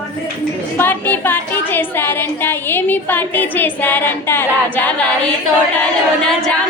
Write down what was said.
Party party చేశారంట, ఏమి party చేశారంట, రాజావారి తోటలోన జామ.